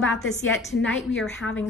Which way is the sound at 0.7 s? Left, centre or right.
Left.